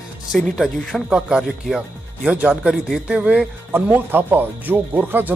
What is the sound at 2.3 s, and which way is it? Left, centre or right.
Speech, centre.